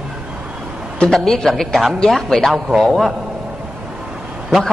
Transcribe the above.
Chúng ta biết rằng cái cảm giác về đau khổ á, nó không.